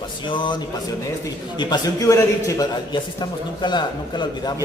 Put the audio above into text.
Pasión y pasión esto, y pasión que hubiera dicho, y así estamos, nunca la olvidamos.